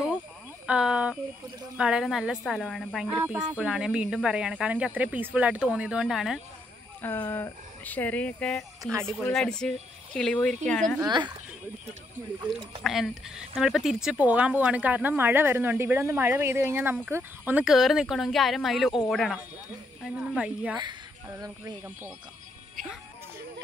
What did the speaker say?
വളരെ നല്ല സ്ഥലമാണ്, ഭയങ്കര പീസ്ഫുള്ളാണ്. ഞാൻ വീണ്ടും പറയുകയാണ്, കാരണം എനിക്ക് അത്രയും പീസ്ഫുള്ളായിട്ട് തോന്നിയതുകൊണ്ടാണ്. ഷെറിയൊക്കെ പീസ്ഫുൾ അടിച്ച് കിളി പോയിരിക്കുകയാണ്. ആൻഡ് നമ്മളിപ്പോൾ തിരിച്ച് പോകാൻ പോവാണ്, കാരണം മഴ വരുന്നുണ്ട്. ഇവിടെ ഒന്ന് മഴ പെയ്ത് കഴിഞ്ഞാൽ നമുക്ക് ഒന്ന് കയറി നിൽക്കണമെങ്കിൽ അര മൈൽ ഓടണം, അതിനൊന്നും വയ്യ. അതുകൊണ്ട് നമുക്ക് വേഗം പോകാം.